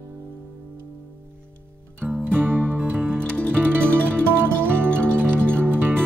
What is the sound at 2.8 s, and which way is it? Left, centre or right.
Music, right.